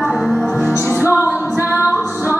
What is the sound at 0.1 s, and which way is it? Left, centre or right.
Music, centre.